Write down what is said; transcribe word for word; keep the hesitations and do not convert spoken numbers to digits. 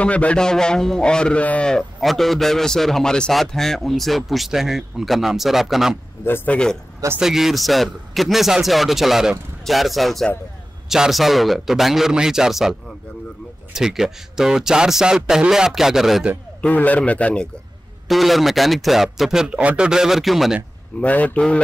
मैं बैठा हुआ हूं और auto driver sir हमारे साथ हैं, उनसे पूछते हैं उनका नाम। सर, आपका नाम? दस्तगीर। दस्तगीर सर, कितने साल से ऑटो चला रहे हो? चार साल से ऑटो। चार साल हो गए, तो बैंगलोर में ही चार साल? हाँ, बेंगलोर में। ठीक है, तो चार साल पहले आप क्या कर रहे थे? Two wheeler mechanic. Two wheeler mechanic थे आप, तो फिर ऑटो ड्राइवर क्यों बने? मैं टू।